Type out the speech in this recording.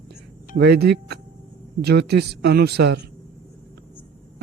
વૈદિક જ્યોતિષ અનુસાર.